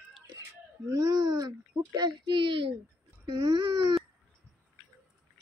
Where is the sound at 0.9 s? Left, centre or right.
Right.